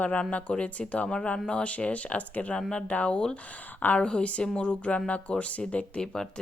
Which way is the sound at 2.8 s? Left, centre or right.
Left.